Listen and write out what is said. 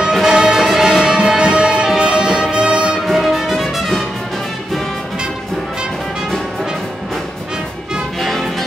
(no speech)